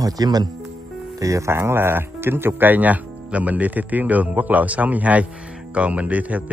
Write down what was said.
Hồ Chí Minh thì khoảng là 90 cây nha, là mình đi theo tuyến đường quốc lộ 62, còn mình đi theo.